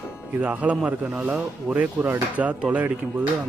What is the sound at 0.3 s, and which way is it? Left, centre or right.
Speech, right.